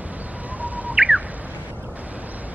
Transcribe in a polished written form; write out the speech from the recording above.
(no speech)